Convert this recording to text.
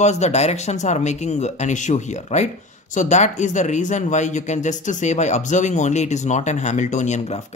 The directions are making an issue here, right? So that is the reason why you can just say by observing only it is not an Hamiltonian graph.